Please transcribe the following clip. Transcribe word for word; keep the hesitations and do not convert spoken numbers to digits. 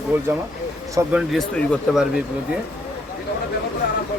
গোল জামা, সব ধরনের ড্রেস তৈরি করতে পারবে এগুলো দিয়ে।